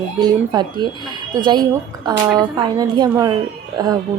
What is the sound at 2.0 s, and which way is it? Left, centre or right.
Speech, centre.